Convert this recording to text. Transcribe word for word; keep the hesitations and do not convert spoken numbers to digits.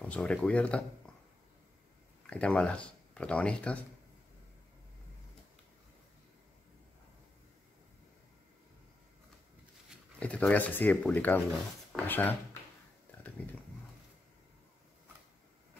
Con sobrecubierta. Ahí tenemos a las protagonistas. Este todavía se sigue publicando allá.